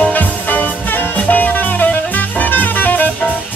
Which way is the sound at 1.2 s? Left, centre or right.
Left.